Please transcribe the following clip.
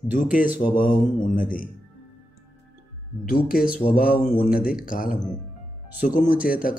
దూకే స్వభావం ఉన్నది. దూకే స్వభావం ఉన్నది కాలము. సుఖము చేత.